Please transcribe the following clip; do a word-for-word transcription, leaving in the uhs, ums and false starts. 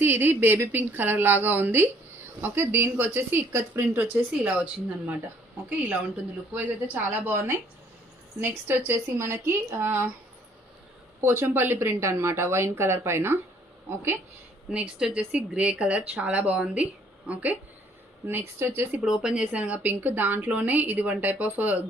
ఇది baby pink colour లాగా ఉంది. ఓకే, దీనికి వచ్చేసి ఇక్కత్ ప్రింట్ వచ్చేసి ఇలా వచ్చింది అనమాట. ఓకే, ఇలా ఉంటుంది. లుక్ వైజ్ అయితే చాలా బాగున్నాయి. నెక్స్ట్ వచ్చేసి మనకి ఆ, పోచంపల్లి ప్రింట్ అనమాట, వైన్ కలర్ పైన. ఓకే, నెక్స్ట్ వచ్చేసి గ్రే కలర్, చాలా బాగుంది. ఓకే, నెక్స్ట్ వచ్చేసి ఇప్పుడు ఓపెన్ చేశాను పింక్, దాంట్లోనే ఇది one type of.